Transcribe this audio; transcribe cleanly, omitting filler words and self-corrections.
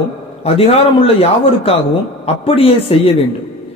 அதிகாரமுள்ள யாவருக்காகவும் அப்படியே செய்ய வேண்டும்.